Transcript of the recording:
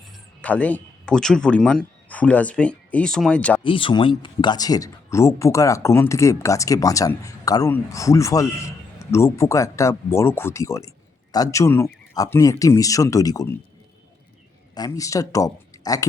তাহলে প্রচুর পরিমাণ ফুল আসবে। এই সময় গাছের রোগ পোকার আক্রমণ থেকে গাছকে বাঁচান, কারণ ফুল ফল রোগ পোকা একটা বড় ক্ষতি করে। তার জন্য আপনি একটি মিশ্রণ তৈরি করুন। Amistar top 1।